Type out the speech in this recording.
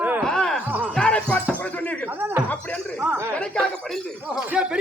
யாரை பார்த்து குறை சொன்னீர்கள் அப்படி என்று எனக்காக பணிந்து.